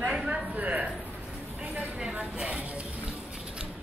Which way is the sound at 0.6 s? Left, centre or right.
Right.